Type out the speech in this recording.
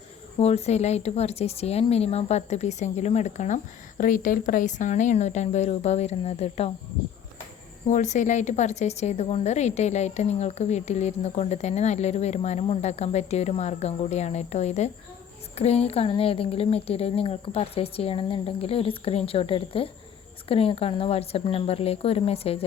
ഹോൾസെയിലായിട്ട് purchase ചെയ്യാൻ minimum 10 പീസെങ്കിലും എടുക്കണം. Retail പ്രൈസാണ് 850 രൂപ വരുന്നത് കേട്ടോ. ഹോൾസെയിലായിട്ട് പർച്ചേസ് ചെയ്തുകൊണ്ട് റീറ്റെയിലായിട്ട് നിങ്ങൾക്ക് വീട്ടിലിരുന്ന് കൊണ്ട് തന്നെ നല്ലൊരു വരുമാനം ഉണ്ടാക്കാൻ പറ്റിയ ഒരു മാർഗം കൂടിയാണ് കേട്ടോ ഇത്. സ്ക്രീനിൽ കാണുന്ന ഏതെങ്കിലും മെറ്റീരിയൽ നിങ്ങൾക്ക് പർച്ചേസ് ചെയ്യണമെന്നുണ്ടെങ്കിൽ ഒരു സ്ക്രീൻഷോട്ട് എടുത്ത് സ്ക്രീനിൽ കാണുന്ന വാട്സപ്പ് നമ്പറിലേക്ക് ഒരു മെസ്സേജ്.